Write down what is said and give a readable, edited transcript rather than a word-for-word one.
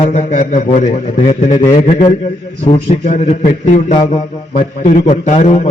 സാധാരണക്കാരനെ പോലെ അദ്ദേഹത്തിന്റെ രേഖകൾ സൂക്ഷിക്കാൻ ഒരു പെട്ടിയുണ്ടാകും. മറ്റൊരു കൊട്ടാരവും.